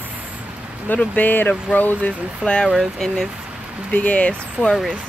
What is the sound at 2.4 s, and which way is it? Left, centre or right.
Speech, centre.